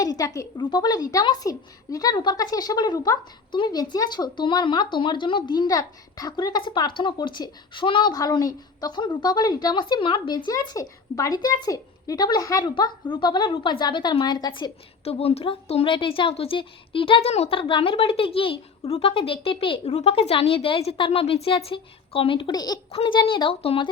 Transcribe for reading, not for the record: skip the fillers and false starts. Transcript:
রিটাকে। রূপা বলে, রীতা মাসি? রীটা রূপার কাছে এসে বলে, রূপা তুমি বেঁচে আছো? তোমার মা তোমার জন্য দিনরাত ঠাকুরের কাছে প্রার্থনা করছে, সোনাও ভালো নেই। তখন রূপা বলে, রীতা মাসি মা বেঁচে আছে, বাড়িতে আছে? রীটা বলে, হ্যাঁ রূপা। রূপা বলে, রূপা যাবে তার মায়ের কাছে। তো বন্ধুরা, তোমরা এটাই চাও তো যে রীটা যেন তার গ্রামের বাড়িতে গিয়েই রূপাকে দেখতে পেয়ে রূপাকে জানিয়ে দেয় যে তার মা বেঁচে আছে? কমেন্ট করে এক্ষুনি জানিয়ে দাও তোমাদের।